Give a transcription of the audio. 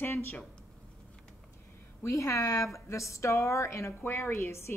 Potential. We have the star in Aquarius.